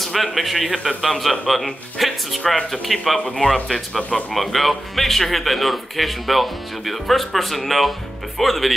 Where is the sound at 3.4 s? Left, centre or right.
Left.